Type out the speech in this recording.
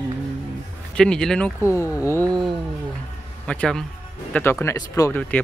Macam ni je lah Noko. Oh, macam tak tahu, aku nak explore betul-betul.